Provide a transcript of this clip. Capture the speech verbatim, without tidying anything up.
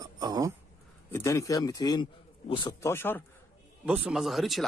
اهو اداني كام؟ مئتين وستاشر. بص ما ظهرتش.